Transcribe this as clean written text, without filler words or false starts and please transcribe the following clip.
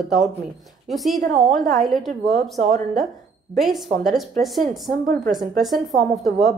Without me. You see that all the highlighted verbs are in the base form, that is present, simple present, present form of the verb.